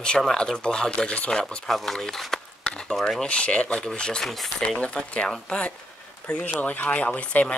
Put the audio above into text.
I'm sure my other vlog that just went up was probably boring as shit. Like, it was just me sitting the fuck down. But, per usual, like how I always say, my